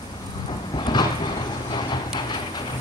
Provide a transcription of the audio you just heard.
(no speech)